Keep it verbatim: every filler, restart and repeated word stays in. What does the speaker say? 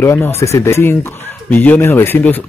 Peruano sesenta y cinco millones novecientos.